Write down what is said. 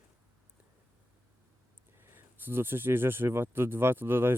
Co do III Rzeszy warto dodać,